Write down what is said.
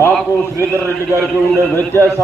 నాకు శ్రీధర్ రెడ్డి గారికి ఉండే వ్యత్యాసం.